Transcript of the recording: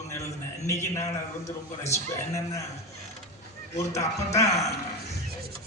ஒன்று எழுதினேன். இன்றைக்கி நான் அதை வந்து ரொம்ப ரசிப்பேன். என்னென்னா, ஒருத்தன் அப்போ தான்.